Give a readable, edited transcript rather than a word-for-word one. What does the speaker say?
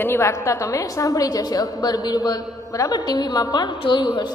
એની વાર્તા તમે સાંભળી જ હશે, અકબર બિરબલ, બરાબર? ટીવીમાં પણ જોયું હશે.